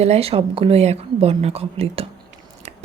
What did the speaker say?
জেলায় সবগুলোই এখন বন্যা কবলিত।